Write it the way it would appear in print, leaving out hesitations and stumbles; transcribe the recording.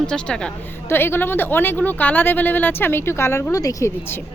50 টাকা। তো এগুলোর মধ্যে অনেকগুলো কালার অ্যাভেলেবেল আছে, আমি একটু কালারগুলো দেখিয়ে দিচ্ছি।